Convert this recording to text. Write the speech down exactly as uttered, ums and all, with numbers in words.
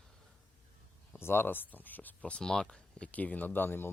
Зараз там щось про смак, який він на даний момент.